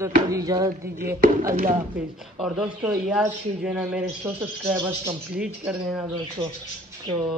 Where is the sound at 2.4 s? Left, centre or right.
Centre.